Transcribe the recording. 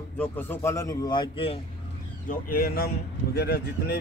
जो पशुपालन विभाग के जो ANM वगैरह जितने।